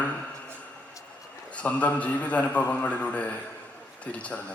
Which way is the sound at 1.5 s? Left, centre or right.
Centre.